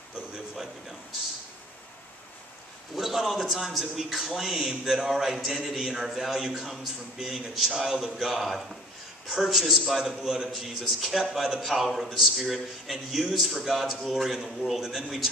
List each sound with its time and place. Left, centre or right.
3.0 s a man's voice: centre
13.3 s a man's voice: centre